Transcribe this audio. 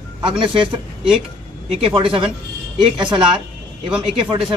अग्निशस्त्र, एक AK-47, एक SLR एवं AK-47।